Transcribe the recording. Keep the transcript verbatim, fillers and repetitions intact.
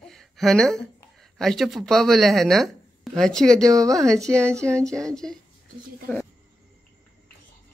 है ना? आज तो पप्पा बोला है ना। हंसी कर दे बाबा, हंसी हंसी हंसी हंसी।